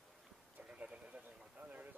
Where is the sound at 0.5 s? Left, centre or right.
Right.